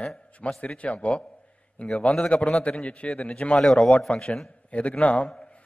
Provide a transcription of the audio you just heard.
சும்மா சிரிச்சேன். அப்போ இங்கே வந்ததுக்கு அப்புறம் தான் தெரிஞ்சிச்சு இது நிஜமாலே ஒரு அவார்ட் ஃபங்க்ஷன். எதுக்குன்னா,